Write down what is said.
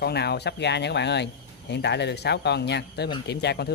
Con nào sắp ra nha các bạn ơi. Hiện tại là được 6 con nha. Tới mình kiểm tra con thứ.